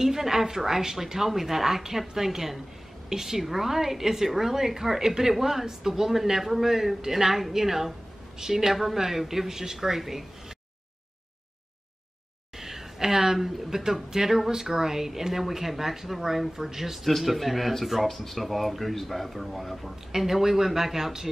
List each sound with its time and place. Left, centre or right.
0.0 s speech: centre
12.5 s a woman's voice: centre